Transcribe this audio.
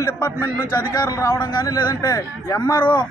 Department నుంచి అధికారులు రావడం కానీ, లేదంటే ఎంఆర్ఓ.